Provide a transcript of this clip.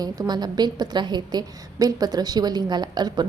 तुम्हाला बेलपत्र आहे ते बेलपत्र शिवलिंगाला अर्पण.